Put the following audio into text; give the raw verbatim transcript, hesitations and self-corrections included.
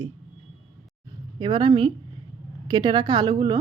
এবার আমি কেটে রাখা আলুগুলো।